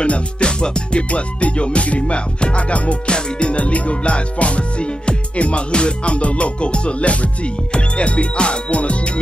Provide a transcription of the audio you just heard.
Up, step up, get busted your miggity mouth. I got more carry than the legalized pharmacy. In my hood, I'm the local celebrity. FBI wanna swoop.